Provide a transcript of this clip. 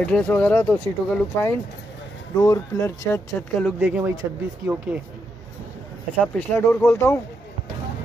Address वगैरह। तो सीटों का look fine, door pillar छत, छत का लुक देखें भाई, छत भी इसकी ओके। अच्छा पिछला डोर खोलता हूँ।